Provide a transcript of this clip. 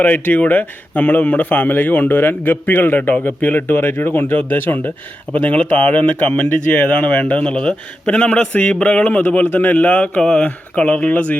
Variety കൂടെ നമ്മൾ നമ്മുടെ ഫാമിലേക്ക് കൊണ്ടുവരാൻ ഗപ്പികളുടെ കേട്ടോ, ഗപ്പികൾ 8 വെറൈറ്റി കൂടെ കൊണ്ടുവരാൻ ഉദ്ദേശമുണ്ട്. അപ്പോൾ നിങ്ങൾ താഴെ ഒന്ന് കമൻറ്റ് ചെയ്യുക ഏതാണ് വേണ്ടതെന്നുള്ളത്. പിന്നെ നമ്മുടെ സീബ്രകളും അതുപോലെ തന്നെ എല്ലാ കളറിലുള്ള.